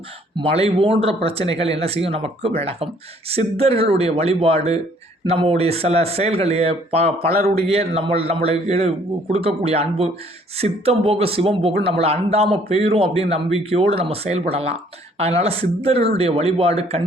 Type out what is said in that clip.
மலை போன்ற பிரச்சனைகள் என்ன செய்யும், நமக்கு விலகும். சித்தர்களுடைய வழிபாடு, நம்மளுடைய சில செயல்களை பலருடைய நம்மளை கொடுக்கக்கூடிய அன்பு, சித்தம் போக சிவம் போக நம்மளை அண்டாமல் போயிடும் அப்படின்னு நம்பிக்கையோடு நம்ம செயல்படலாம். அதனால் சித்தர்களுடைய வழிபாடு.